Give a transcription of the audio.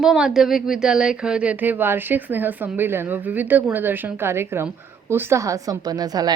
माध्यमिक विद्यालय खळद येथे वार्षिक स्नेहसंमेलन व विविध गुणदर्शन कार्यक्रम उत्साहात संपन्न झाला.